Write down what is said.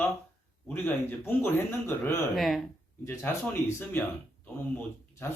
우리가 이제 분골 했는 거를 네. 이제 자손이 있으면 또는 뭐 자손.